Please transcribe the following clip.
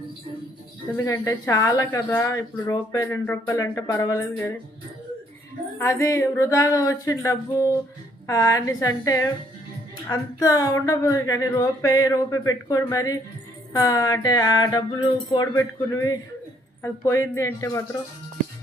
ఎందుకంటే చాలా కదా, ఇప్పుడు రూపాయి 2 రూపాయలు అంటే పర్వాలేదు, కానీ అది వృధాగా వచ్చిన డబ్బు అనేసి అంటే అంత ఉండదు. కానీ రూపాయి రూపాయి పెట్టుకొని మరి అంటే ఆ డబ్బులు కూడబెట్టుకునివి అది పోయింది అంటే మాత్రం.